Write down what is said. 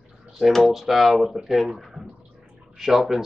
Same old style with the pin shelf.